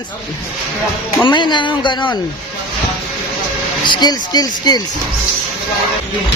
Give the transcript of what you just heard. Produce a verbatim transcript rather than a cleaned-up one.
Mamaya na yung ganon. Skills, skills, skills.